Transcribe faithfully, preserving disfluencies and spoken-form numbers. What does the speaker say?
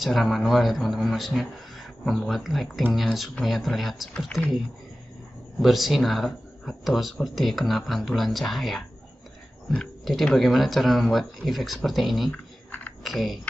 Secara manual ya teman-teman, maksudnya membuat lightingnya supaya terlihat seperti bersinar atau seperti kena pantulan cahaya. Nah, jadi bagaimana cara membuat efek seperti ini? Oke.